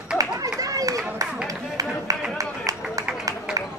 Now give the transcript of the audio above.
Dai, dai!